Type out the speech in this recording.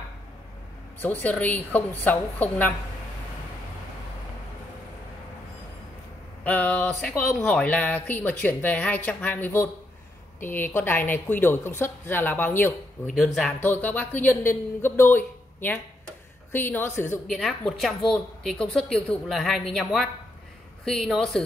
Số series 0605. Sẽ có ông hỏi là khi mà chuyển về 220V thì con đài này quy đổi công suất ra là bao nhiêu? Đơn giản thôi, các bác cứ nhân lên gấp đôi nhé. Khi nó sử dụng điện áp 100V thì công suất tiêu thụ là 25W. Khi nó sử